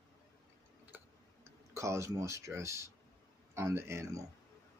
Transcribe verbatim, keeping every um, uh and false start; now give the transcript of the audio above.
cause more stress on the animal.